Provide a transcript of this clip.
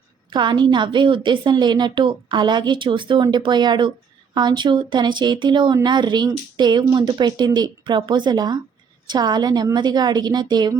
కానీ నవ్వే ఉద్దేశం లేనట్టు అలాగే చూస్తూ ఉండిపోయాడు. అంశు తన చేతిలో ఉన్న రింగ్ దేవ్ ముందు పెట్టింది. ప్రపోజలా? చాలా నెమ్మదిగా అడిగిన దేవ్.